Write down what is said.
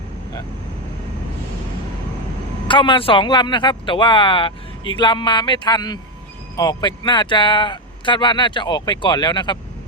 เข้ามาสองลำนะครับ แต่ว่าอีกลำมาไม่ทัน ออกไปน่าจะคาดว่าน่าจะออกไปก่อนแล้วนะครับ